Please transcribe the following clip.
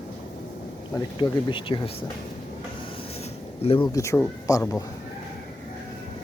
আর একটু আগে বৃষ্টি হয়েছে, লেবু কিছু পারবো।